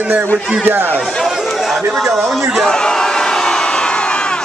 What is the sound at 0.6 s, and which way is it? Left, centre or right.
Speech, right.